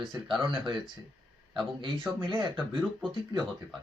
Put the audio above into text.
কারণে হয়েছে এবং এইসব মিলে একটা বিরূপ প্রতিক্রিয়া হতে পারে।